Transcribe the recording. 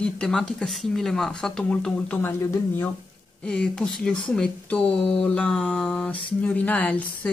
Di tematica simile ma fatto molto molto meglio del mio. E consiglio il fumetto La signorina Else.